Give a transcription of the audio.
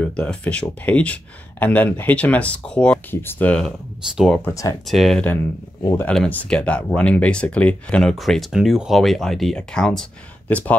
The official page. And then HMS Core keeps the store protected and all the elements to get that running basically. I'm going to create a new Huawei ID account. This part